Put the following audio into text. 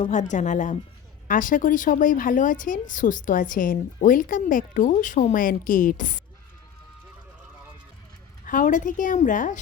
প্রভাত জানালাম। আশা করি সবাই ভালো আছেন, সুস্থ আছেন। Welcome back to Somayan kids. Howrah থেকে আমরা